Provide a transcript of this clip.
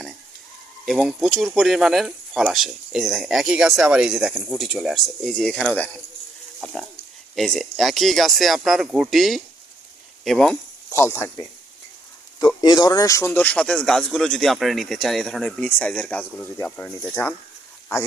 এবং প্রচুর পরিমাণের ফল আসে। এই যে দেখেন একই গাছে আবার এই যে দেখেন গুটি চলে আসছে। এই যে এখানেও দেখেন আপনার, এই যে একই গাছে আপনার গুটি এবং ফল থাকবে। তো এ ধরনের সুন্দর সতেজ গাছগুলো যদি আপনারা নিতে চান, এ ধরনের বিগ সাইজের গাছগুলো যদি আপনারা নিতে চান, আজ।